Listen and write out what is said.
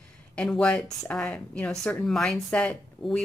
and what, a certain mindset we